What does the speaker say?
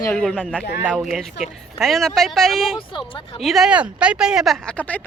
얼굴만 나오게 해줄게. 다현아 빠이빠이. 먹었어, 엄마 다. 이다현 빠이빠이 해봐. 아까 빠이빠이.